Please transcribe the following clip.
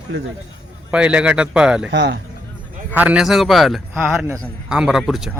पहिल्या गटात पळाले. हा. हरण्यासंग पळालं. हा, हरण्या संघ. आंबरापूरच्या.